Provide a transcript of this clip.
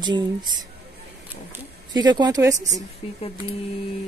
Jeans. Certo? Fica quanto esses? Ele fica de